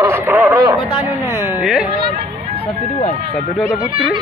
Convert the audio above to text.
Iya? 1-2. 1-2 atau Putri?